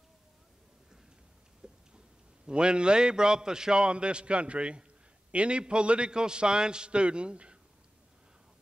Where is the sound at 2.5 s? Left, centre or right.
Right.